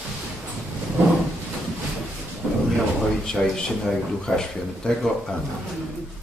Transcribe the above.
W imię Ojca i Syna, i Ducha Świętego. Amen.